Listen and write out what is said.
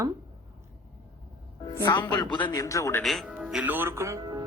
சாம்பல் புதன் என்ற உடனே எல்லோருக்கும்.